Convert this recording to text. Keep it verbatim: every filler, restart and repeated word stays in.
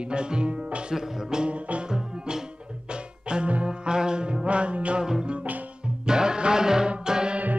ندي سحره في قلبي، أنا حيران يا رب يا خالق.